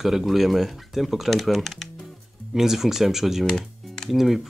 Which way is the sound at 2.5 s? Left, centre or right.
Centre.